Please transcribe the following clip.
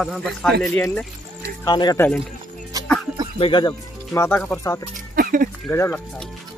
बस खा ले लिया इनने, खाने का टैलेंट भाई गजब, माता का प्रसाद गजब लगता है।